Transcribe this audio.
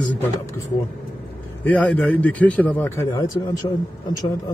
Sind bald abgefroren. Ja, in der Kirche, da war keine Heizung anscheinend an.